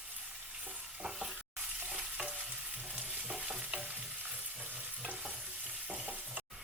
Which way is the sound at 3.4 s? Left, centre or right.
Centre.